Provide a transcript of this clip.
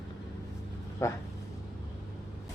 ไป